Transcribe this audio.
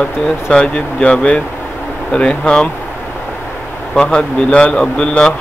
आते हैं। साजिद, जावेद, रेहाम, फहद, बिलाल, अब्दुल्ला,